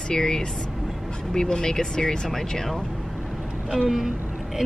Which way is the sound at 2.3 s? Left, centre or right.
Centre.